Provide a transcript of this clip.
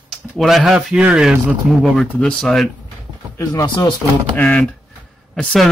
What I have here is, let's move over to this side, is an oscilloscope, and I set it